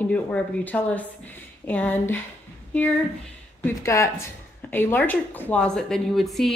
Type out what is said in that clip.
Can do it wherever you tell us. And here we've got a larger closet than you would see.